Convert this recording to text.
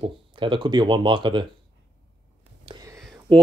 Okay, that could be a one marker there.